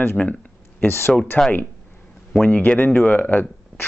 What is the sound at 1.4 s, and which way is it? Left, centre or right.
Speech, left.